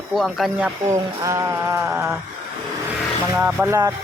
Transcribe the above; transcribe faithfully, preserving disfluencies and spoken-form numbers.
Po ang kanya pong ah, mga balat.